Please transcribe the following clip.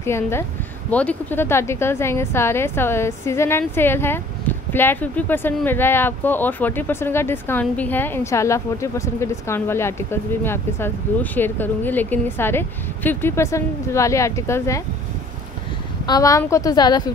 के अंदर बहुत ही खूबसूरत आर्टिकल्स आएंगे सारे। Season and cell है, फ्लैट 50% मिल रहा है आपको और 40% का डिस्काउंट भी है। इंशाल्लाह 40% के डिस्काउंट वाले आर्टिकल्स भी मैं आपके साथ ज़रूर शेयर करूँगी, लेकिन ये सारे 50% वाले आर्टिकल्स हैं। आवाम को तो ज़्यादा।